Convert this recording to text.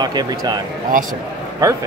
Every time. Awesome. Perfect.